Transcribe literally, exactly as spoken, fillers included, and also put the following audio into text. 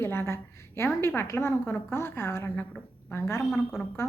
ఇలాగా. ఏమండి, బట్టలు మనం కొనుక్కోమా కావాలన్నప్పుడు? బంగారం మనం కొనుక్కోమా?